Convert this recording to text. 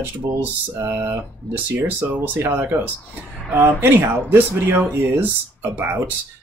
Vegetables this year, so we'll see how that goes. Anyhow, this video is about